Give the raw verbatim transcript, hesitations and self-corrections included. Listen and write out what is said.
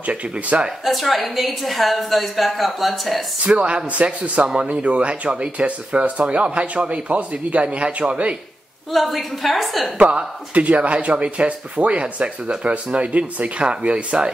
Objectively say. That's right, you need to have those backup blood tests. It's a bit like having sex with someone, then you do a H I V test the first time, you go, oh, I'm H I V positive, you gave me H I V. Lovely comparison. But did you have a H I V test before you had sex with that person? No, you didn't, so you can't really say.